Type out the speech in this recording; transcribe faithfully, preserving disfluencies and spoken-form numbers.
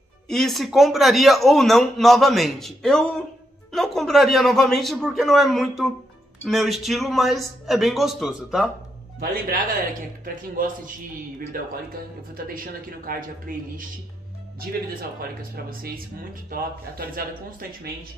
E se compraria ou não novamente. Eu não compraria novamente porque não é muito meu estilo, mas é bem gostoso, tá? Vale lembrar, galera, que pra quem gosta de bebida alcoólica, eu vou estar deixando aqui no card a playlist de bebidas alcoólicas pra vocês, muito top, atualizada constantemente.